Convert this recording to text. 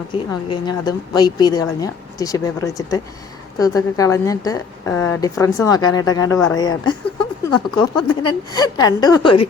നോക്കിക്കഴിഞ്ഞാൽ അതും വൈപ്പ് ചെയ്ത് കളഞ്ഞു. ടിഷ്യൂ പേപ്പർ വെച്ചിട്ട് തൂത്തൊക്കെ കളഞ്ഞിട്ട് ഡിഫറൻസ് നോക്കാനായിട്ടെങ്ങാണ്ട് പറയുകയാണ്. നോക്കുമ്പോൾ തന്നെ രണ്ട് ഒരു.